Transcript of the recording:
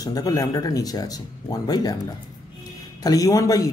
দেখো, ল্যামডাটা নিচে আছে, one by lambda. তাহলে E one by E.